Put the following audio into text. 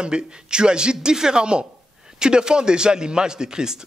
Tu agis différemment. Tu défends déjà l'image de Christ.